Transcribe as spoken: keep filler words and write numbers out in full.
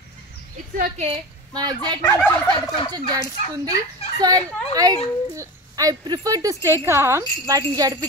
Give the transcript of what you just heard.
It's okay, మా excitement చూసి అది కొంచెం జడుచుకుంది. So I I I prefer to stay calm. వాటిని జడిపి.